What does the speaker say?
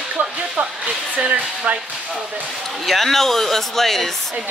Get centered right a little bit. You all know us ladies. And